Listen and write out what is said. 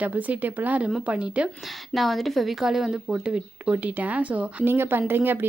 Double side டேப்பெல்லாம் remove பண்ணிவிட்டு நான் வந்துட்டு ஃபெவிகாலே வந்து போட்டு ஒட்டிட்டேன். ஸோ நீங்கள் பண்ணுறீங்க.